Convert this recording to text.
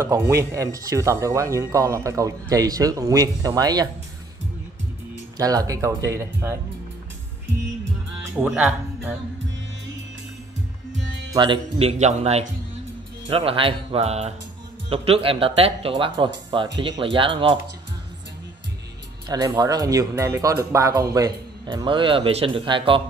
Còn nguyên, em sưu tầm cho các bác những con là phải cầu chì sứ còn nguyên theo máy nha. Đây là cái cầu chì này, đấy. USA đấy. Và đặc biệt dòng này rất là hay, và lúc trước em đã test cho các bác rồi, và thứ nhất là giá nó ngon, anh em hỏi rất là nhiều, nay mới có được 3 con về, em mới vệ sinh được 2 con.